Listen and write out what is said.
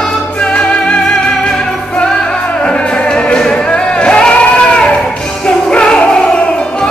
Better find. The road.